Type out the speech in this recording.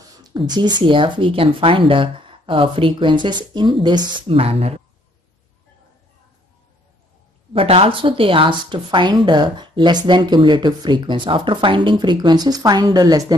GCF, we can find frequencies in this manner. But also they asked to find less than cumulative frequency. After finding frequencies, find less than.